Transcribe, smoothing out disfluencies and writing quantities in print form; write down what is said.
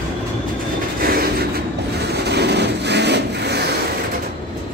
(no speech)